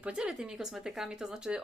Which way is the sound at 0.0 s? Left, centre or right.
Right.